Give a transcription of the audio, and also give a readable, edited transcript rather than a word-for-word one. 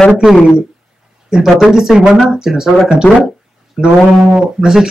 Que el papel de esta iguana, Ctenosaura acanthura, no es el